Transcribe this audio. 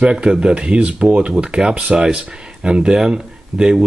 Expected that his boat would capsize and then they would.